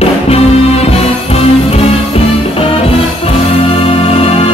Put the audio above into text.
(no speech)